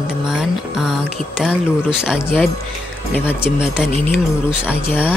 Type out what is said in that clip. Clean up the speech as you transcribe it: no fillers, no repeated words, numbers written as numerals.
Teman-teman, kita lurus aja lewat jembatan ini, lurus aja.